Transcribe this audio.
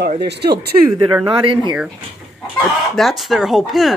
There's still two that are not in here. But that's their whole pen.